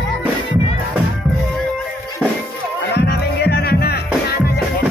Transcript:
Anak-anak minggir, anak-anak. Anak-anak jangan.